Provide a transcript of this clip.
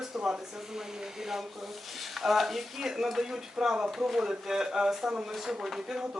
Користуватися земельною ділянкою, які надають право проводити станом на сьогодні підготовку.